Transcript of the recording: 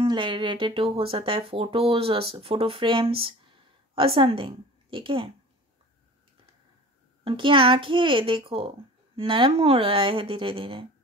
Related to हो सकता है फोटोज और फोटो फ्रेम्स और समथिंग, ठीक है। उनकी आंखें देखो नरम हो रहा है धीरे धीरे।